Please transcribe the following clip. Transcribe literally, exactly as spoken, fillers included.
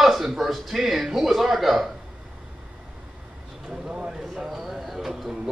Us in verse ten, who is our God? The Lord is our God. The